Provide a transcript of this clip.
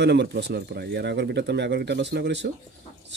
Number প্ৰশ্নৰ পৰা। ইয়াৰ আগৰ ভিডিঅ'ত আমি আগৰকেইটা আলোচনা কৰিছোঁ।